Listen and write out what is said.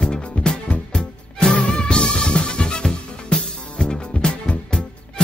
(no speech)